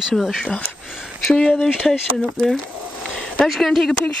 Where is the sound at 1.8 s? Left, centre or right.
Centre.